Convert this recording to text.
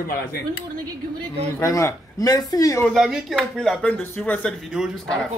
Magasin. Uni o'rniga gumrik. Vraiment. Merci aux amis qui ont pris la peine de suivre cette vidéo jusqu'à la fin.